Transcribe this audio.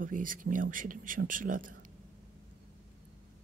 Wiejski miał 73 lata.